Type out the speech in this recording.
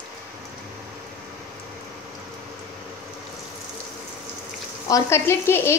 और कटलेट के एक